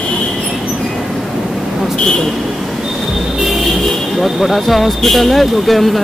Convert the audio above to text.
Hospital बहुत बड़ा सा हॉस्पिटल है जो कि हम।